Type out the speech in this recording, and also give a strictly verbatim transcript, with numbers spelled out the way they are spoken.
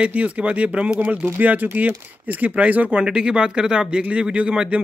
थी, उसके बाद ये ब्रह्म कमल धूप भी आ चुकी है। इसकी प्राइस और क्वांटिटी की बात करें तो आप देख लीजिए वीडियो के माध्यम।